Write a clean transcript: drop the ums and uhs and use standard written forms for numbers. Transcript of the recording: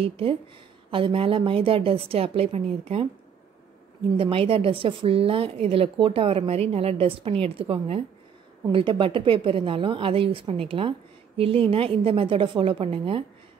அது மேலே மைதா dust apply பண்ணியிருக்கேன். இந்த மைதா டஸ்ட்டை ஃபுல்லாக இதில் கோட்டாக வர மாதிரி நல்லா டஸ்ட் பண்ணி எடுத்துக்கோங்க. உங்கள்கிட்ட பட்டர் பேப்பர் இருந்தாலும் அதை யூஸ் பண்ணிக்கலாம். இல்லைன்னா இந்த மெத்தடை ஃபாலோ பண்ணுங்கள்.